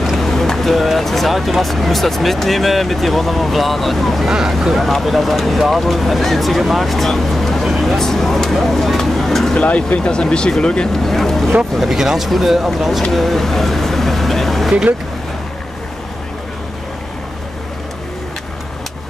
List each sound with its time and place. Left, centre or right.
0.1 s speech: centre
9.6 s speech: left
10.9 s speech: centre